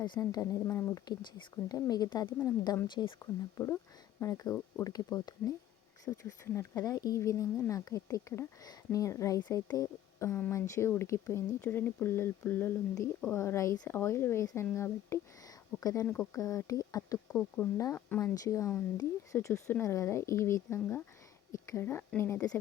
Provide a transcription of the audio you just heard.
అనేది మనం ఉడికించేసుకుంటే మిగతాది మనం దమ్ చేసుకున్నప్పుడు మనకు ఉడికిపోతుంది. సో చూస్తున్నారు కదా, ఈ విధంగా నాకైతే ఇక్కడ నేను రైస్ అయితే మంచిగా ఉడికిపోయింది. చూడండి, పుల్లలు పుల్లలు ఉంది. రైస్ ఆయిల్ వేసాను కాబట్టి ఒకదానికొకటి అతుక్కోకుండా మంచిగా ఉంది. సో చూస్తున్నారు కదా, ఈ విధంగా ఇక్కడ నేనైతే.